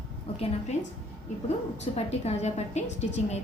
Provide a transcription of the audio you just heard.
ఓకేనా ఫ్రెండ్స్? ఇప్పుడు ఉక్సు పట్టి కాజా పట్టి స్టిచ్చింగ్ అయితే.